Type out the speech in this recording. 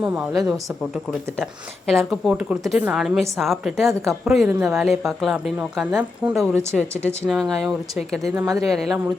மாவில் தோசை போட்டு கொடுத்துட்டேன். எல்லாருக்கும் போட்டு கொடுத்துட்டு நானுமே சாப்பிட்டுட்டு அதுக்கப்புறம் இருந்த வேலையை பார்க்கலாம் அப்படின்னு உட்காந்தேன். பூண்டை உரித்து வச்சுட்டு சின்ன வெங்காயம் உரித்து வைக்கிறது இந்த மாதிரி வேலையெல்லாம் முடிச்சு.